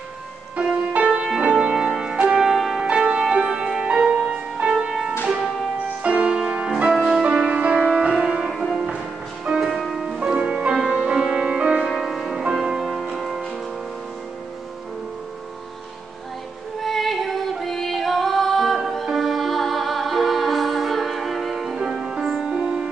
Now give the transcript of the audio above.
I pray you'll be alright.